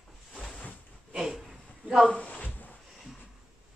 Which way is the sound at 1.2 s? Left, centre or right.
Centre.